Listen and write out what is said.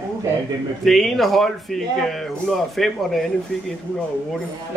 Det ene hold fik 105, og det andet fik 108.